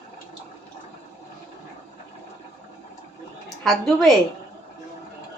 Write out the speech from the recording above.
হাত ধুবে?